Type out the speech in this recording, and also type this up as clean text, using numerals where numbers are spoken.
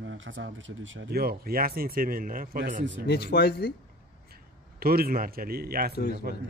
Qozoqniki deyishadi. Yo'q, Yasin sementdan foydalanamiz. Necha foizli? 400 markali Yasindan.